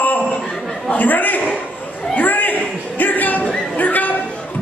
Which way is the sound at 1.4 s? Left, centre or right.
Left.